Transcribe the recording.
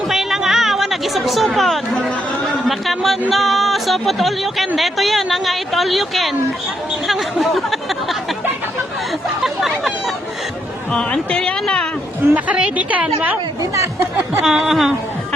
Pay lang awa nagisupsupot. Baka mo no, supot all you can. Dito yan, nga it all you can. Oh, Auntie Rihanna, naka-ready ka, no? Ready na. Oo.